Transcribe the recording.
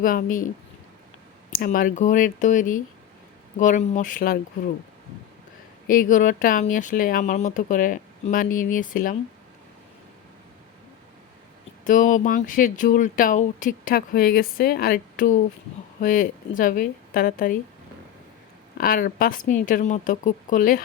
আমি আমার ঘরের তৈরি গরম মশলার গুঁড়ো। এই গুঁড়োটা আমি আসলে আমার মতো করে বানিয়ে নিয়েছিলাম। তো মাংসের ঝোলটাও ঠিকঠাক হয়ে গেছে, আর একটু হয়ে যাবে তাড়াতাড়ি। আর 5 মিনিটের মতো কুক করলে।